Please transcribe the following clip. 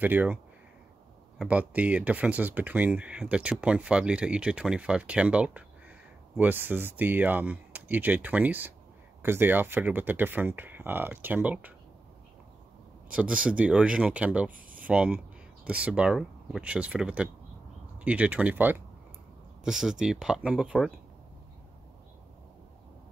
Video about the differences between the 2.5 liter EJ25 cambelt versus the EJ20s, because they are fitted with a different cambelt. So this is the original cambelt from the Subaru, which is fitted with the EJ25. This is the part number for it.